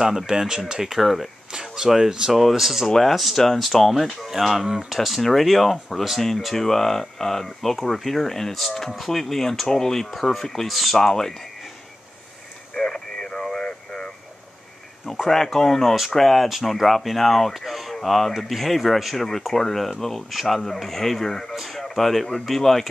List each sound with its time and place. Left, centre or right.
0.3 s speech: centre
0.9 s speech: centre
1.5 s speech: centre
6.5 s speech: centre
9.7 s speech: centre
10.0 s speech: centre
10.7 s speech: centre
11.0 s speech: centre
12.7 s radio: left
13.8 s a sound: left
15.2 s speech: centre
16.4 s speech: centre
17.6 s speech: centre